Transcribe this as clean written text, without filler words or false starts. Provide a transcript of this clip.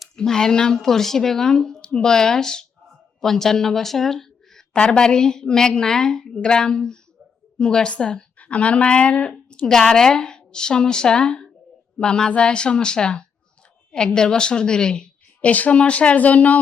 মায়ের নাম পড়শি বেগম, বয়স 55 বছর। তার বাড়ি মেঘনায়, গ্রাম মুগারচর। আমার মায়ের গাড়ে সমস্যা বা মাজায় সমস্যা 1-1.5 বছর ধরে। এই সমস্যার জন্য।